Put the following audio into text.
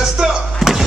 Stop.